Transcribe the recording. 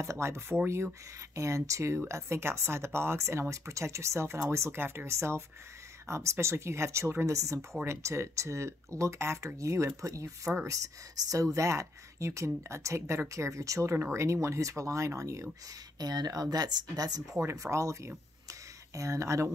That lie before you, and to think outside the box and always protect yourself and always look after yourself. Especially if you have children, this is important to look after you and put you first so that you can take better care of your children or anyone who's relying on you. And that's important for all of you. And I don't